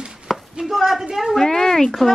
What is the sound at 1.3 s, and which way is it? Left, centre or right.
Speech, centre.